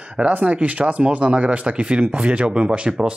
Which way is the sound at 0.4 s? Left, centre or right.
Right.